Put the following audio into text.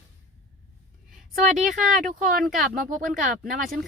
สวัสดีค่ะทุกคนกลับมาพบกันกับน้ำมาเช่น